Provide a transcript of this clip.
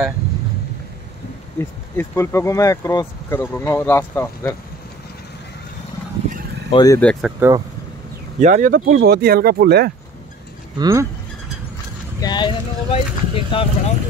इस पुल पे को मैं क्रॉस करूँगा रास्ता उधर। और ये देख सकते हो यार, ये तो पुल बहुत ही हल्का पुल है। क्या है भाई, ठीक ठाक।